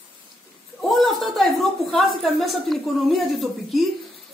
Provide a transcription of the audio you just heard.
Όλα αυτά τα ευρώ που χάθηκαν μέσα από την οικονομία την τοπική.